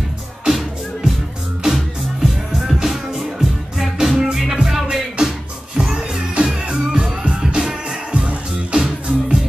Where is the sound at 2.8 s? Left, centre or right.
Centre; by 7.4 s right.